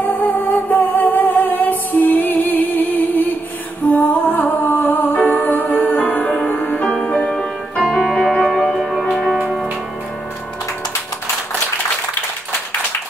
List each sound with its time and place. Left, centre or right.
0.0 s music: left
7.0 s music: centre
7.9 s keyboard: centre
8.5 s music: centre